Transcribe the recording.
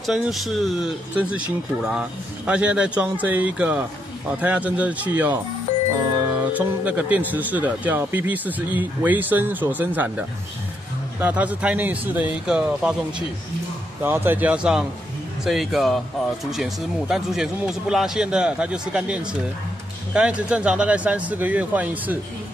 真是辛苦啦。他现在在装这一个胎压侦测器哦，充那个电池式的，叫 BP41，维生所生产的。那它是胎内式的一个发送器，然后再加上这个主显示幕，但主显示幕是不拉线的，它就是干电池。干电池正常大概3、4个月换一次。